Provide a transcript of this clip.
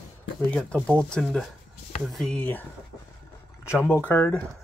We get the Boltund V Jumbo card.